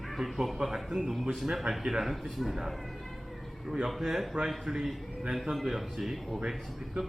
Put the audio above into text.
불꽃과 같은 눈부심의 밝기라는 뜻입니다. 그리고 옆에 브라이틀리 랜턴도 역시 510P급